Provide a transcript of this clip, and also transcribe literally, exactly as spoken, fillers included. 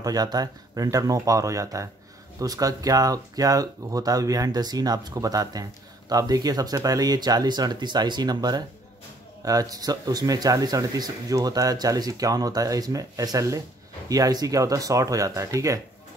हो जाता है, printer no power हो जाता है। तो उसका क्या क्या होता है behind the scene आप उसको बताते हैं। तो आप देखिए, सबसे पहले ये चालीस अड़तीस आई सी नंबर है, उसमें चालीस अड़तीस जो होता है, चालीस इक्यावन होता है, इसमें S L A, ये आई सी क्या होता है, शॉर्ट हो जाता है, ठीक है।